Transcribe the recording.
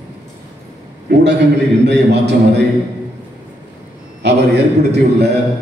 ஊடகங்களின் இன்றைய மாற்றம் வரை அவர் ஏற்படுத்தியுள்ள.